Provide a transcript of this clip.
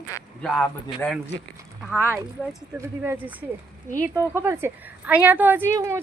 જો આ બધી લાઈન છે. હા, એ બાજુ તો બધી બાજુ છે, એ તો ખબર છે. અહીંયા તો હજી હું.